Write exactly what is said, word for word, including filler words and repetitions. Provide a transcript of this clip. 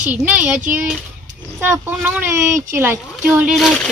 Chỉ này chỉ sao phong nóng này chỉ là cho đi thôi.